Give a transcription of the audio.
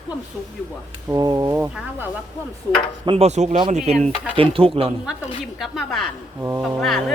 ความสุขอยู่บ่ โอ้ ถ้าว่าความสุข มันบ่สุขแล้วมันสิเป็นทุกข์แล้วนี่ มันต้องยิ้มกลับมาบ้าน โอ้ ต้องร่าเร